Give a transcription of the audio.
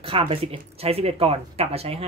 ข้ามไป 11 ใช้ 11 ก่อน กลับมาใช้